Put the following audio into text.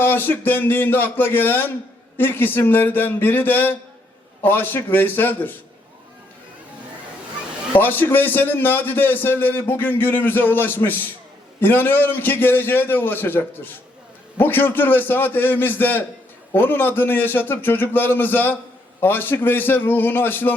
Aşık dendiğinde akla gelen ilk isimlerden biri de Aşık Veysel'dir. Aşık Veysel'in nadide eserleri bugün günümüze ulaşmış. İnanıyorum ki geleceğe de ulaşacaktır. Bu kültür ve sanat evimizde onun adını yaşatıp çocuklarımıza Aşık Veysel ruhunu aşılamak.